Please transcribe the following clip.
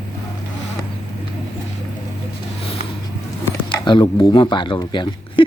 เอาลูกบูมาปาดลงเปียง